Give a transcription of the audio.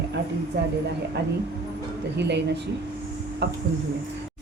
8 inch आलेला आहे आणि तर ही लाईन अशी आखून घेऊया.